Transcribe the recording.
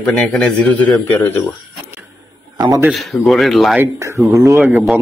এখানে 0 0 অ্যাম্পিয়ার হয়ে যাবো। আমাদের ঘরের লাইট গুলো আগে বন্ধ।